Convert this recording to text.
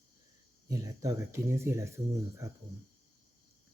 นี่ล่ะ ต้อยก็กินจั่งซี้ล่ะซุมื้อครับผม